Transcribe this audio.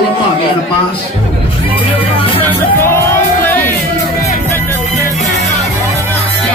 Them up, Animas.